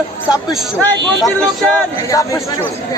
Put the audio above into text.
2600, 2600, 2600।